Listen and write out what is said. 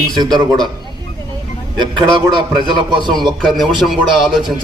ఇద్దరు కూడా ఎక్కడా కూడా ప్రజల కోసం ఒక్క నిమిషం కూడా ఆలోచించ.